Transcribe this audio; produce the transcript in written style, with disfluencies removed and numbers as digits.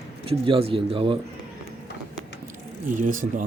Şimdi yaz geldi, hava iyice ısındı.